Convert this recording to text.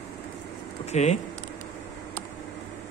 Okay.